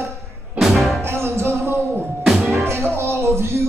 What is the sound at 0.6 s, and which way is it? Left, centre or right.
Music, centre.